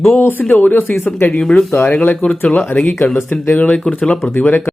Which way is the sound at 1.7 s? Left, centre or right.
Left.